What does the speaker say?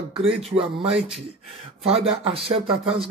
Great, you are mighty. Father, accept our thanksgiving.